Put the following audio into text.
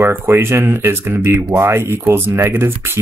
Our equation is going to be y equals negative